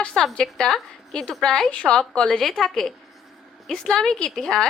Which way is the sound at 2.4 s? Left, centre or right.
Centre.